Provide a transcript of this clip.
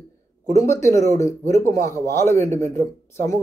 குடும்பத்தினரோடு விருப்பமாக வாழ வேண்டும் என்றும் சமூக.